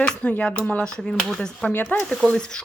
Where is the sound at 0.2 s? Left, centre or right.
Centre.